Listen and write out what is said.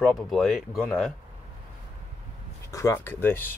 Probably gonna crack this.